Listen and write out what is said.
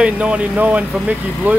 99 for Mickey Blue.